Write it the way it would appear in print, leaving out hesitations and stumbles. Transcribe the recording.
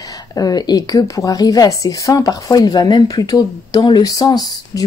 Et que pour arriver à ses fins, parfois il va même plutôt dans le sens du